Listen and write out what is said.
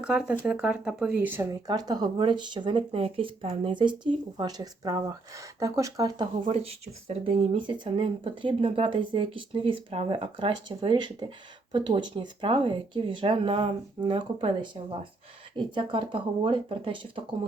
Карта — це карта повішений. Карта говорить, що виникне якийсь певний застій у ваших справах. Також карта говорить, що в середині місяця не потрібно братись за якісь нові справи, а краще вирішити поточні справи, які вже накопилися у вас. І ця карта говорить про те, що в такому